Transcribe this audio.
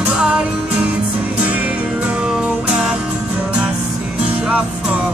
Everybody needs a hero, and the last teardrop falls.